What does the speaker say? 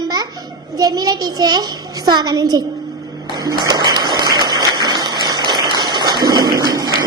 Member Jameela ടീച്ചറെ സ്വാഗതം ചെയ്യും.